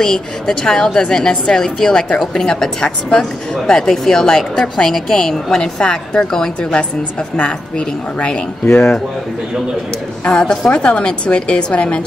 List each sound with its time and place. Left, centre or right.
0.0 s a woman's voice: centre
10.2 s a woman's voice: centre